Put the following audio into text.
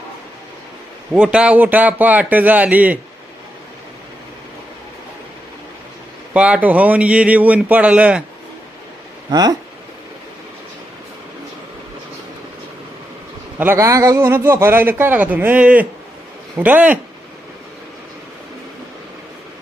उठा उठा, पाट झाली, पाट होऊन गेली, ऊन पडलं. हा मला का घेऊन झोपायला लागले काय लागा तुम्ही? उठा.